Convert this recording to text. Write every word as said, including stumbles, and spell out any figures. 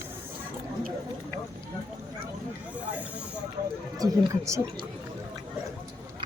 Chicken খাচ্ছি।